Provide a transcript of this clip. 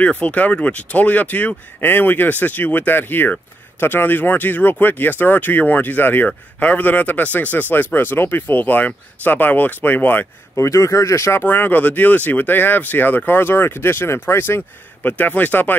Or full coverage, which is totally up to you, and we can assist you with that here. Touching on these warranties real quick, yes, there are 2-year warranties out here. However, they're not the best thing since sliced bread, so don't be fooled by them. Stop by, we'll explain why. But we do encourage you to shop around, go to the dealer, see what they have, see how their cars are in condition and pricing. But definitely stop by.